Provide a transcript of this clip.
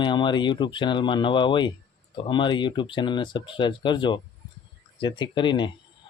અમારી યુટ્યુબ ચેનલમાં નવા હોય તો અમારી યુટ્યુબ ચેનલને સબસ્ક્રાઈબ કરજો, જેથી કરીને.